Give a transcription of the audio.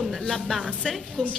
La base con